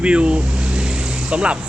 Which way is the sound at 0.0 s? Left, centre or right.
Right.